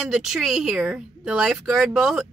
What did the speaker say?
The tree here, the lifeguard boat.